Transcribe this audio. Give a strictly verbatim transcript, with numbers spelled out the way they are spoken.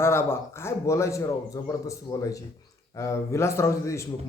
आबा काय बोलायचे राव, जबरदस्त बोलायची. अं, विलासरावजी देशमुख.